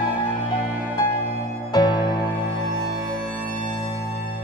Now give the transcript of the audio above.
(no speech)